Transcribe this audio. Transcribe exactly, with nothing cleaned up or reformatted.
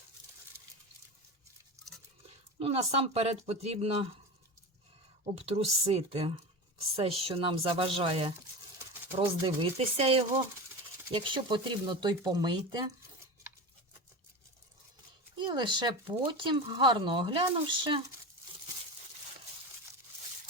Ну, насамперед потрібно обтрусити все, що нам заважає роздивитися його. Якщо потрібно, то й помити. І лише потім, гарно оглянувши,